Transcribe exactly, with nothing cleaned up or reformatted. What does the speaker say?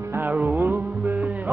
I roll.